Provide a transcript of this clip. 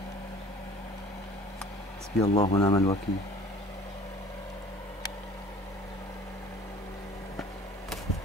حسبي الله ونعم الوكيل.